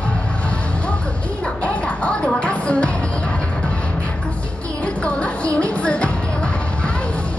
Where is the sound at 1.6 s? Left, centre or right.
Left.